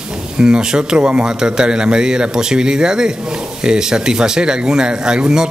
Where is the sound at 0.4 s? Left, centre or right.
Centre.